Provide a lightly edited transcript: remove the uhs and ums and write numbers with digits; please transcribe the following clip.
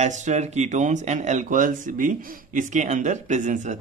Ester, ketones and alcohols भी इसके अंदर प्रेजेंस रहते।